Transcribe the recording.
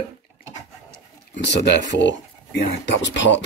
And so therefore, you know, that was part